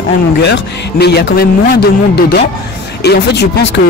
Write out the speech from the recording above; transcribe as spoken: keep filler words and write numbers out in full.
En longueur, mais il y a quand même moins de monde dedans. Et en fait, je pense que